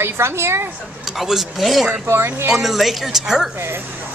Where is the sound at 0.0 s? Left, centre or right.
Right.